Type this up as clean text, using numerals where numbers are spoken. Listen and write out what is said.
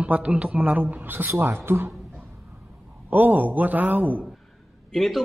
Tempat untuk menaruh sesuatu. Oh, gua tahu. Ini tuh.